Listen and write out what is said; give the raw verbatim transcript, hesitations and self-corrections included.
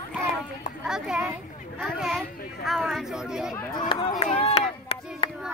Hey, okay, okay. I want you to do, do the dance. Do you